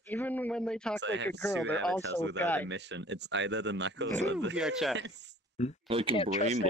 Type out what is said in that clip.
Even when they talk like a So I have two girl, they're also a avatars without guy. emission. It's either the Knuckles or VR chat. this. I can brain